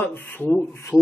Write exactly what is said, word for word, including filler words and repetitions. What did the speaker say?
So-